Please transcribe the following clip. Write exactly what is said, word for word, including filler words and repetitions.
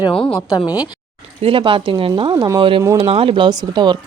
மொத்தமே. இதில் பார்த்திங்கன்னா நம்ம ஒரு மூணு நாலு ப்ளவுஸுக்கிட்ட ஒர்க்.